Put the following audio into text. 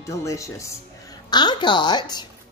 Delicious. I got